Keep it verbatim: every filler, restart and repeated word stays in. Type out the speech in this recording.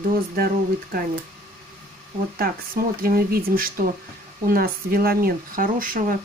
До здоровой ткани. Вот так смотрим и видим, что у нас веламен хорошего.